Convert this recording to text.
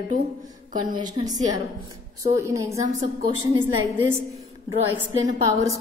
To conventional CRO. So in exam, sub question is like this: draw, explain a power.